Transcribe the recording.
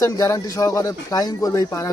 Guarantee সহকারে flying করবে এই পায়রা।